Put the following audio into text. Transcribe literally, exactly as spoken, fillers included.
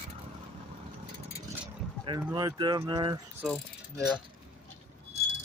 And right down there, so yeah.